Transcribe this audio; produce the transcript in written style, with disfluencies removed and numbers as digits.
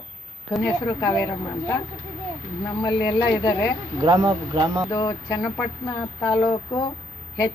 ನನ್ನ ಹೆಸರು ಕಾವೇರಮ್ಮ ಅಂತ. ನಮ್ಮಲ್ಲಿ ಎಲ್ಲ ಇದ್ದಾರೆ. ಗ್ರಾಮ ಗ್ರಾಮ. ಅದು ಚನ್ನಪಟ್ಟಣ ತಾಲೂಕು.